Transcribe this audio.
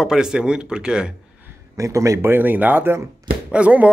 Aparecer muito porque nem tomei banho nem nada. Mas vamos embora.